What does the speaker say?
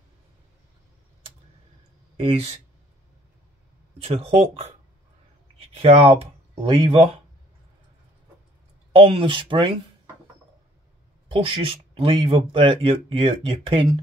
is to hook your carb lever on the spring, push your lever, your pin.